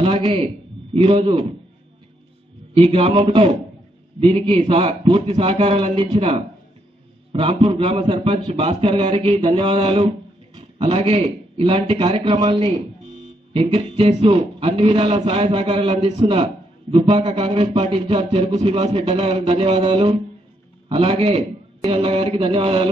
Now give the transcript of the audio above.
అలాగే ఈరోజు ఈ గ్రామంలో దీనికి పూర్తి సహకారాలు అందించిన రాంపూర్ గ్రామ సర్పంచ్ భాస్కర్ గారికి ధన్యవాదాలు. అలాగే ఇలాంటి కార్యక్రమాల్ని ఎంకరేజ్ చేస్తూ అన్ని విధాల సహాయ సహకారాలు అందిస్తున్న దుబ్బాక కాంగ్రెస్ పార్టీ ఇన్ఛార్జ్ చెరుకు శ్రీనివాస్ రెడ్డి అన్న గారికి ధన్యవాదాలు. అలాగే అన్న గారికి ధన్యవాదాలు.